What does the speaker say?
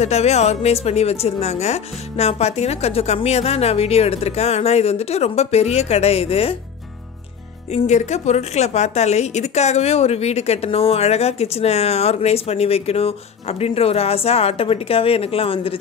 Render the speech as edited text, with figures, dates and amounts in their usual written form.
செட்டாகவே organise பண்ணி வச்சுருந்தாங்க. நான் பார்த்தீங்கன்னா கொஞ்சம் கம்மியாக தான் நான் வீடியோ எடுத்திருக்கேன். ஆனால் இது வந்துட்டு ரொம்ப பெரிய கடை. இது இங்கே இருக்க பொருட்களை பார்த்தாலே இதுக்காகவே ஒரு வீடு கட்டணும், அழகாக கிச்சனை ஆர்கனைஸ் பண்ணி வைக்கணும் அப்படின்ற ஒரு ஆசை ஆட்டோமேட்டிக்காகவே எனக்கெலாம் வந்துருச்சு.